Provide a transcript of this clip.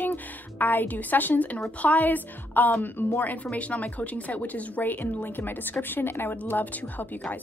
I do sessions and replies, more information on my coaching site, which is right in the link in my description, and I would love to help you guys.